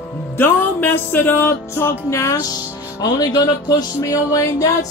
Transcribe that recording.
Don't mess it up, Talk Nash. Only gonna push me away, that's